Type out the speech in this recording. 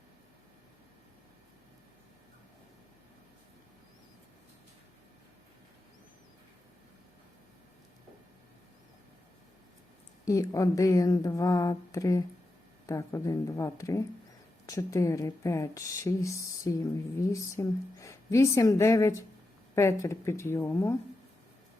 І 1, 2, 3, так, 1, 2, 3, 4, 5, 6, 7, 8, 8, 9 петель підйому.